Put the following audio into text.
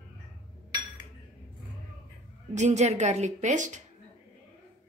Ginger garlic paste.